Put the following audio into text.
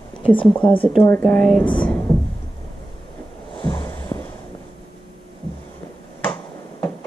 Get some closet door guides.